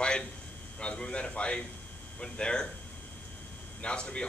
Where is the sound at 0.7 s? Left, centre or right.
Left.